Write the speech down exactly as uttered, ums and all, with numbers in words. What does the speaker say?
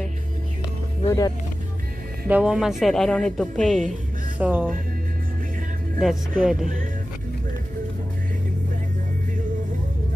Good that the woman said I don't need to pay, so that's good.